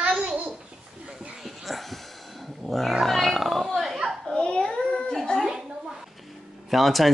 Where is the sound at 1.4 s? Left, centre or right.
Centre.